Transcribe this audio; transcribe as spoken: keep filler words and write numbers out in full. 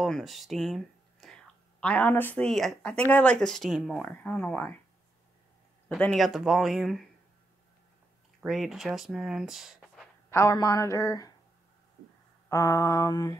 And the Steam. I honestly, I, I think I like the Steam more. I don't know why. But then you got the volume, rate adjustments, power monitor, um,